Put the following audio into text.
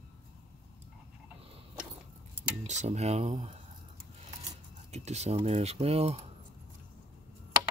And somehow get this on there as well.